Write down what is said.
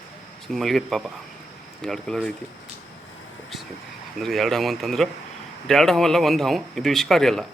ಸುಮ್ಮ ಮಲಗಿತ್ತು ಪಾಪ. ಎರಡು ಕಲರ್ ಐತಿ. ಅಂದರೆ ಎರಡು ಹಾವು ಅಂತಂದ್ರೆ ಎರಡು ಹಾವಲ್ಲ, ಒಂದು ಹಾವು. ಇದು ವಿಷಕಾರಿ ಅಲ್ಲ.